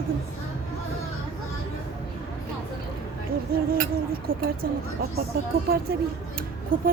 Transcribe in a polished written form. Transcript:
Dur dur dur dur dur, kopartamadım. Bak bak bak, kopartabil.